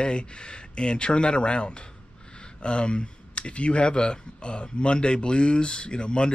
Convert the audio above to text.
And turn that around. If you have a Monday blues,